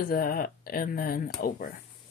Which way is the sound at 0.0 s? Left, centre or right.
Left.